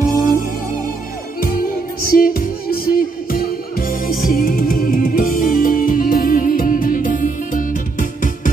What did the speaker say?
不是，不是，不是你。